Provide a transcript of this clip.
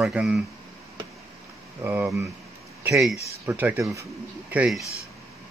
American case, protective case.